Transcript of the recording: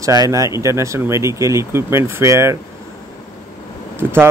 China International Medical Equipment Fair.